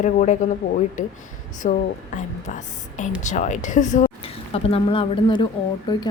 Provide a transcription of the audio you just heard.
കൂടെയൊക്കെ ഒന്ന് പോയിട്ട്. So I was enjoyed. So അപ്പോൾ നമ്മൾ അവിടെ നിന്നൊരു ഓട്ടോയ്ക്കാണ്.